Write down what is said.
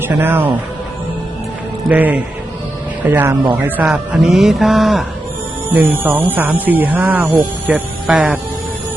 Channel ได้ พยายามบอกให้ทราบ อันนี้ถ้า 1 2 3 4 5 6 7 8